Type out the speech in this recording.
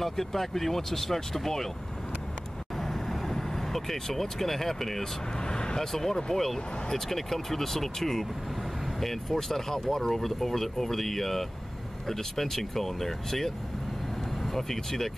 I'll get back with you once this starts to boil. Okay, so what's going to happen is, as the water boils, it's going to come through this little tube and force that hot water over the dispensing cone there. See it? I don't know if you can see that.